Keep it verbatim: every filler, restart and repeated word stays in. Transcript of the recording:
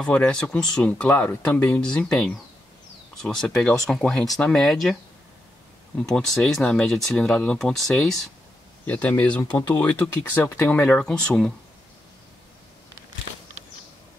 Favorece o consumo, claro, e também o desempenho. Se você pegar os concorrentes na média, um ponto seis, na média de cilindrada um ponto seis e até mesmo um ponto oito, o Kicks é o que tem o melhor consumo.